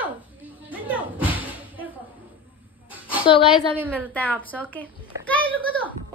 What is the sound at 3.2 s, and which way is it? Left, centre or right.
Speech, centre.